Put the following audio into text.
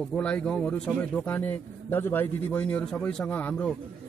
गोलाइ गाउँहरू सबै दोकाने दाजुभाइ दिदीबहिनीहरू सबैसँग हाम्रो।